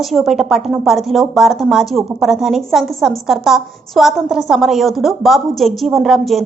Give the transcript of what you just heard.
సదాశివపేట పట్టణం పరిధిలో భారత మాజీ ఉప ప్రధాని, సంఘ సంస్కర్త, స్వాతంత్ర సమర యోధుడు బాబు జగ్జీవన్ రామ్ జయంతి.